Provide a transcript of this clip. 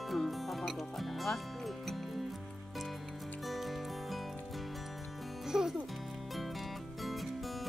嗯，画画多好的啊。